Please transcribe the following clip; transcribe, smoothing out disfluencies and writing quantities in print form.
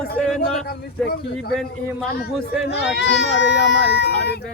হুসেনা, দেখিবেন ইমাম হুসেনা, খিমার আমায় ছাড়বে।